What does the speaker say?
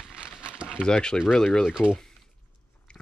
Is actually really, really cool.